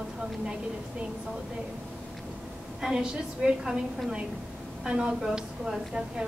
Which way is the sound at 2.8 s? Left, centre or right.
Centre.